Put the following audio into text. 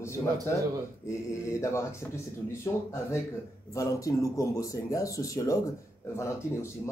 Ce matin et d'avoir accepté cette audition avec Valentine Lukombo Senga, sociologue. Valentine est aussi